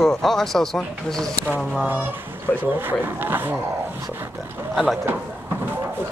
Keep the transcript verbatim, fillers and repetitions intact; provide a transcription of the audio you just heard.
Oh, I saw this one. This is from uh, Spice of Life, right? Yeah, something like that. I liked it.